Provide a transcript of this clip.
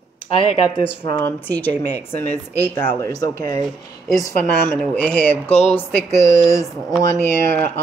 I had got this from TJMaxx and it's $8, okay? It's phenomenal. It have gold stickers on there.